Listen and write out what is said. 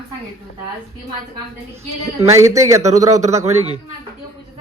सांगितलं होतं आज की माझं काम त्यांनी केलेलं. नाही, इथे घ्या आता रुद्रावतार दाखवले की. माझं देवपूजा.